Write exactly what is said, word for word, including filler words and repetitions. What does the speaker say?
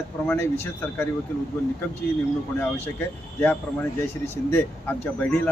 त्याचप्रमाणे विशेष सरकारी वकील उज्ज्वल निकमची नेमणूक होणे आवश्यक आहे. ज्याप्रमाणे जयश्री शिंदे आमच्या बहिणीला.